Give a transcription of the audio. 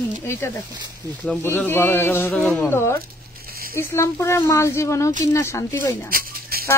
এইটা দেখো, ইসলামপুরের 12-1100 টাকার মাল। সুন্দর। ইসলামপুরের মাল জীবনেও কিনা শান্তি পাই না।